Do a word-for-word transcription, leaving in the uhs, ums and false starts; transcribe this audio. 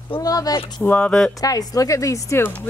Love it. Love it. Guys, look at these two.